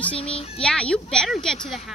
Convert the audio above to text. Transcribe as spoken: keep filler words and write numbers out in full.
See me? Yeah, you better get to the house.